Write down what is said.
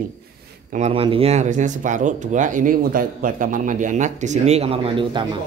Kamar mandinya harusnya separuh, dua. Ini buat kamar mandi anak, di sini kamar mandi utama.